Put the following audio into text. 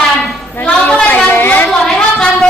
เราก็เลยทำตัวส่วนให้เท่ากันโด